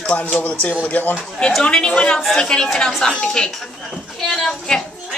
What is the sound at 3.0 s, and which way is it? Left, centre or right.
Speech, centre.